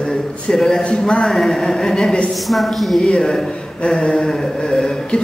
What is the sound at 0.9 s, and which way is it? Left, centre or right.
Speech, left.